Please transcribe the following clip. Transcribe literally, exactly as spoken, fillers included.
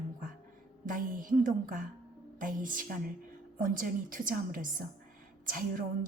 나의 행동과 나의 시간을 온전히 투자함으로써 자유로운.